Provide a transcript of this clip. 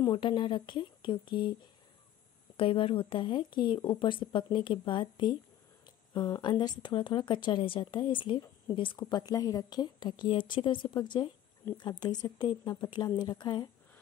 मोटा ना रखें, क्योंकि कई बार होता है कि ऊपर से पकने के बाद भी अंदर से थोड़ा थोड़ा कच्चा रह जाता है, इसलिए बेस को पतला ही रखें ताकि ये अच्छी तरह से पक जाए। आप देख सकते हैं इतना पतला हमने रखा है।